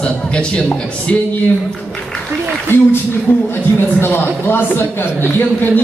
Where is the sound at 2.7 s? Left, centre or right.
Left.